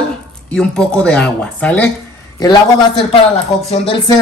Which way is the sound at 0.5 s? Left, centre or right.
Centre.